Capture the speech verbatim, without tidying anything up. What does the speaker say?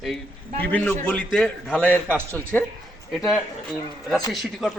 এই বিভিন্ন গলিতে ঢালাইয়ের কাজ চলছে। এটা উম, রাজশাহী সিটি কর্পোরেশন।